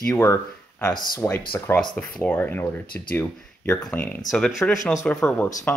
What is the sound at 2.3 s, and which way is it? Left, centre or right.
Speech, left.